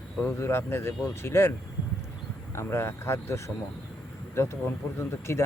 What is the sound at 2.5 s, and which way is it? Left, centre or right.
Speech, left.